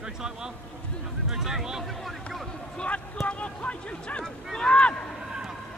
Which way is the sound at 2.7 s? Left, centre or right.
Left.